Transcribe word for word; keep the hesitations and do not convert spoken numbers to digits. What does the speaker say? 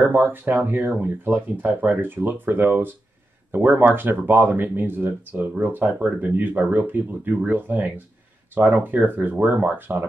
Marks down here. When you're collecting typewriters, you look for those. The wear marks never bother me. It means that it's a real typewriter, been used by real people to do real things. So I don't care if there's wear marks on it.